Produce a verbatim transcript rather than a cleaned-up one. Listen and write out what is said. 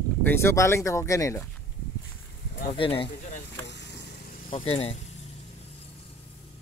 Besok paling teko kene lho. Teko kene. Teko kene.